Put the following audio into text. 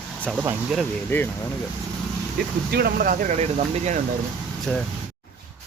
പക്ഷെ അവിടെ ഭയങ്കര വിലയാണ്, അതാണ്. ഈ കുറ്റിയുടെ നമ്മുടെ കാക്കര കടയുണ്ട്, ദം ബിരിയാണി ഉണ്ടായിരുന്നു. ഛേ.